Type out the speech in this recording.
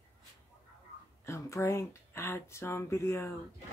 And Frank had some video.